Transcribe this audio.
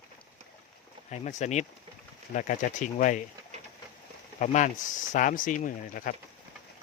ให้มันสนิท แล้วก็จะทิ้งไว้ ประมาณ 3-4 มื้อนี่แหละครับ